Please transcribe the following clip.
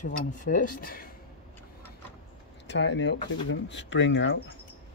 On first, tighten it up so it doesn't spring out.